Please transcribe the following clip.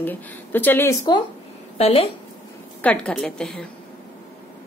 तो चलिए इसको पहले कट कर लेते हैं।